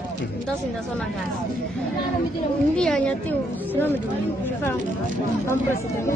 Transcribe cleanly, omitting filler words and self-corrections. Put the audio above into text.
N ta sinta so na kasa. Un dia nha tiu, si nomi Domingos, i falan kuma pa N presta.